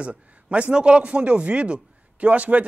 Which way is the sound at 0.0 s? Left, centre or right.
Right.